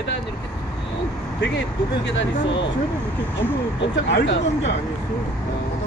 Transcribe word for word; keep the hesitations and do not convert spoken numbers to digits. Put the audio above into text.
계단 이렇게 쭉 되게 높은 계단 있어. 제법 이렇게 길어. 알고 엄청 길다. 간 게 아니었어. 어.